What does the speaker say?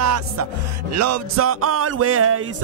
Love Jah always.